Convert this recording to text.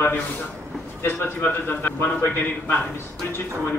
गर्ने हुन्छ। त्यसपछि मात्र जनता मनोवैज्ञानिक रूपमा हामी सुनिश्चित छौँ।